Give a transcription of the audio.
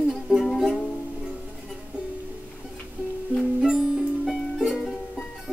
(no speech)